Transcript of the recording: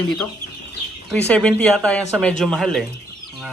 Dito? 370 yata yan sa medyo mahal eh.